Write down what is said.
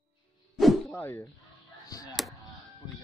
ក្រោយ។